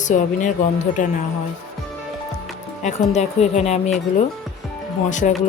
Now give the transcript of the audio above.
সোয়াবিনের গন্ধটা না হয়। এখন দেখো এখানে আমি এগুলো মশলাগুলো।